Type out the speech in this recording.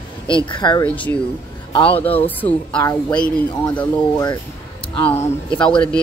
Encourage you, all those who are waiting on the Lord. If I would have did